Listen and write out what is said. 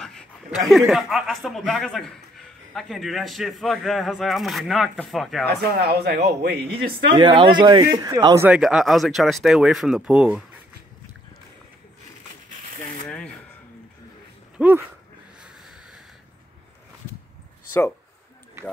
I stumbled back. I was like, I can't do that shit. Fuck that. I was like, I'm gonna get knocked the fuck out. I saw that. I was like, oh wait, he just stumbled. Yeah, I was like trying to stay away from the pool. Gang, gang. Whew. So.